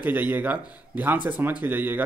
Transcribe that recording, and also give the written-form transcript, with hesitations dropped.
के जाइएगा, ध्यान से समझ के जाइएगा।